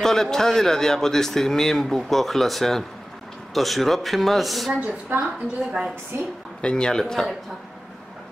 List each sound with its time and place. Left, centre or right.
0.0 s speech: centre
4.7 s a woman's voice: right
6.1 s a woman's voice: right
6.6 s speech: centre